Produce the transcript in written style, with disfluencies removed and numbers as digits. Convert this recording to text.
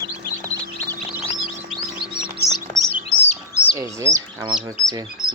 এই যে আমার হচ্ছে।